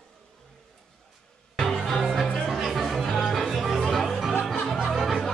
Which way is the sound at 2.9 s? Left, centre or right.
Centre.